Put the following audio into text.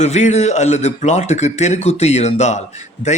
வீடு அல்லது பிளாட்டுக்கு தெருக்குத்து இருந்தால்.